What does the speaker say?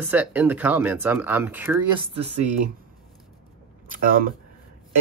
Set in the comments. I'm curious to see.